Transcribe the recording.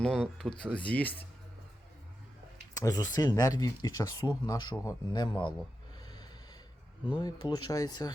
Воно тут з'їсть зусиль, нервів і часу нашого немало. Ну і виходить.